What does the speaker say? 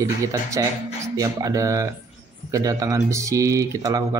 Jadi kita cek setiap ada kedatangan besi, kita lakukan.